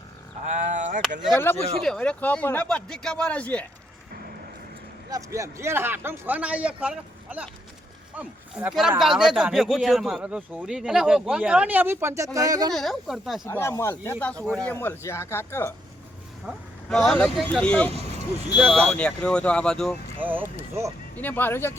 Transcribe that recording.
હા, ગલ્લે ગલ્લા પૂછી લે, અરે ખબર પડે. એને બધી ખબર હશે. એટલે ભેમજી યાર હાટમ ખન આઈએ ખર. અલા, આમ અલા, પણ ઉકેરામ ગાલ દે તો ભેગો થયો તો. મારે તો સોરી નહીં થતી એટલે હોગવાન યાર. કરો ને અભી પંચાયત કરે લઈ જઈને એવું કરતા હશે બાવા. અલા, મળશે તાર સોરીએ મળશે આ કાક. હા? લઈ જઈને પૂછી લઈએ. પૂછી લે. આવો નીકળ્યો હોય તો આ બાજુ. હા, પૂછો. એને ભારે છે.